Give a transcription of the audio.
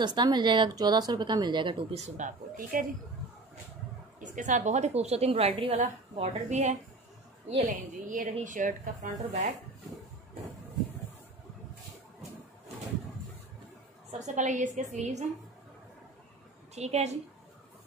सस्ता मिल जाएगा, 1400 रुपये का मिल जाएगा 2 पीस सूट आपको, ठीक है जी। इसके साथ बहुत ही खूबसूरत एम्ब्रॉयडरी वाला बॉर्डर भी है। ये लें जी, ये रही शर्ट का फ्रंट और बैक। सबसे पहले ये इसके स्लीव्स हैं, ठीक है जी।